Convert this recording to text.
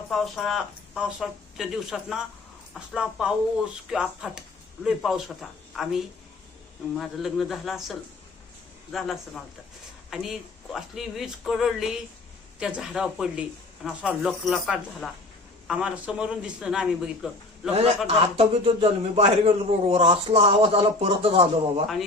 पावसाच्या दिवसात ना असला पाऊस की अफाट लय पाऊस होता. आम्ही माझं लग्न झालं असेल मला तर, आणि असली वीज कडडली, त्या झाडावर पडली आणि असा लकलकाट झाला. आम्हाला समोरून दिसलं ना, आम्ही बघितलं लकलकाट झाला. आता बी तोच झालं, मी बाहेर गेलो रोडवर, असला आवाज आला, परतच आलो बाबा. आणि.